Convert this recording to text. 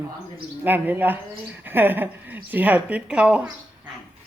นั่นเห็นบ่ เสียติดเขา นั่น